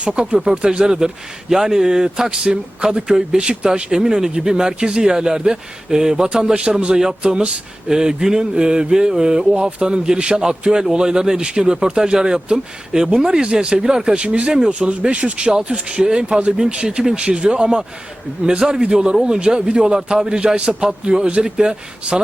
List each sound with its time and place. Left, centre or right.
0.0 s a man's voice: right
7.9 s a sound: centre
9.5 s speech: right
9.8 s a man's voice: centre
19.2 s a sound: centre
20.7 s a man's voice: right